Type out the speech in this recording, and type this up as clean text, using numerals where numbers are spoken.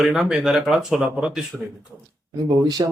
परिणाम येणाऱ्या काळात सोलापुरात दिसून येईल. आणि भविष्या.